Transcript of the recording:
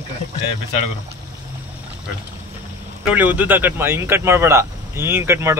ಏ ಬಿಸಾಡು ಗುರು. ಈರುಳ್ಳಿ ಉದ್ದುದ್ದ ಕಟ್ ಹಿಂಗ್ ಕಟ್ ಮಾಡಬೇಡ, ಹಿಂಗ್ ಕಟ್ ಮಾಡು.